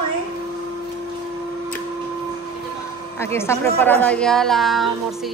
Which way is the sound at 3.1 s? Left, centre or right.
Centre.